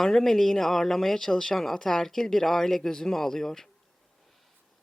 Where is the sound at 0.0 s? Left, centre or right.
Centre.